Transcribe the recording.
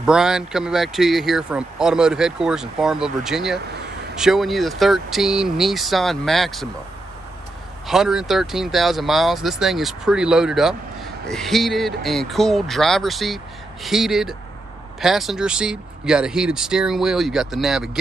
Brian coming back to you here from Automotive Headquarters in Farmville, Virginia, showing you the 13 Nissan Maxima. 113,000 miles. This thing is pretty loaded up. Heated and cooled driver's seat, heated passenger seat. You got a heated steering wheel. You got the navigation.